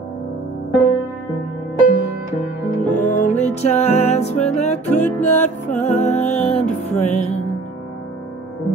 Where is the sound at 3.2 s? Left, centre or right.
Left.